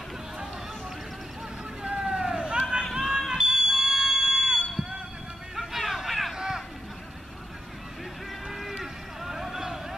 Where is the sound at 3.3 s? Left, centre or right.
Centre.